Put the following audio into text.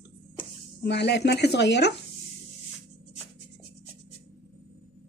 ومعلقة ملح صغيرة.